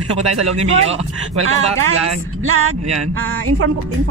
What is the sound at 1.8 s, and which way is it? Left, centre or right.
Speech, right.